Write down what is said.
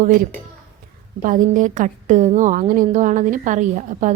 വരും. അപ്പോൾ അതിന്റെ കട്ടെന്നോ അങ്ങനെ എന്തോ ആണ് അതിന് പറയുക. അപ്പോൾ.